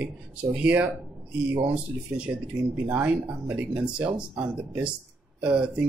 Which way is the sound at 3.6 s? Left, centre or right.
Centre.